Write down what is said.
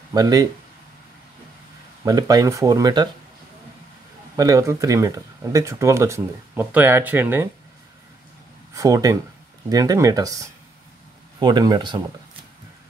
మళ్ళీ పైన 4 మీటర్, మళ్ళీ అవతల 3 మీటర్, అంటే చుట్టుకొలత వచ్చింది. మొత్తం యాడ్ చేయండి 14, ఇదేంటి మీటర్స్, 14 మీటర్స్ అనమాట.